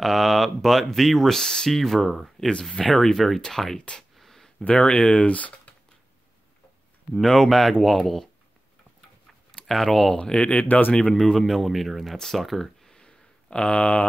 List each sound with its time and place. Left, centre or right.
0.0 s speech: centre
4.2 s a sound: centre
4.6 s speech: left
7.2 s speech: centre
9.7 s speech: centre
10.1 s speech: centre
11.1 s speech: centre
12.9 s a sound: centre